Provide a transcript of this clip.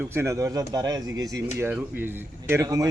ঢুকছি না, দরজার দাঁড়ায় গেছি এরকম।